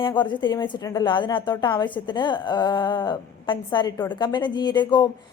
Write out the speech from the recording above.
ഞാൻ കുറച്ച് തിരുമ്മി വെച്ചിട്ടുണ്ടല്ലോ, അതിനകത്തോട്ട് ആവശ്യത്തിന് പഞ്ചസാര ഇട്ട് കൊടുക്കാം. പിന്നെ ജീരകവും